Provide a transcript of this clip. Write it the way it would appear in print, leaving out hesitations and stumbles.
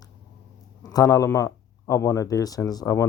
Kanalıma abone değilseniz abone.